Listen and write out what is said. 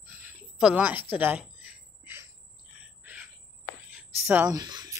for lunch today. So.